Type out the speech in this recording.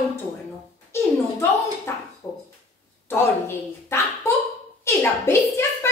Intorno e notò un tappo. Toglie il tappo e la bestia.